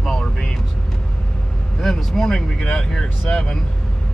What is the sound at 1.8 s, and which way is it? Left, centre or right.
Speech, centre.